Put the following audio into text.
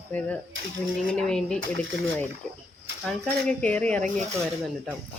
അപ്പോൾ ഇത് ഡ്രിങ്കിങ്ങിന് വേണ്ടി എടുക്കുന്നതായിരിക്കും. ആൾക്കാരൊക്കെ കയറി ഇറങ്ങിയൊക്കെ വരുന്നുണ്ട് കേട്ടോ.